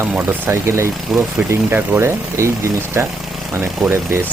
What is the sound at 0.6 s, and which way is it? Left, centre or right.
Speech, right.